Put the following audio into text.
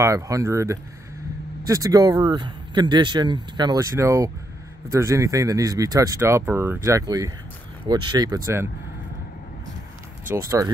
500, just to go over condition, kind of let you know if there's anything that needs to be touched up or exactly what shape it's in. So we'll start here.